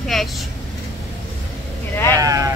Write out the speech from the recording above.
Cash. Okay, right? Yeah.